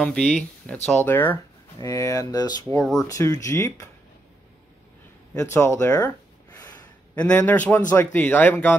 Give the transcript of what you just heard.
Humvee, it's all there. And this World War II Jeep, it's all there. And then there's ones like these. I haven't gone